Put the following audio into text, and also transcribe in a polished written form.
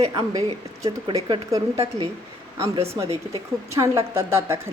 आंबेचे तुकडे कट करून टाकले आमरसमध्ये की ते खूप छान लागतात दाताखाली.